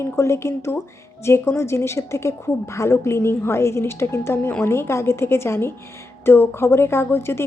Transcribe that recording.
করলে কিন্তু যে কোনো জিনিসের থেকে খুব ভালো ক্লিনিং হয়। এই জিনিসটা কিন্তু আমি অনেক আগে থেকে জানি। তো খবরের কাগজ যদি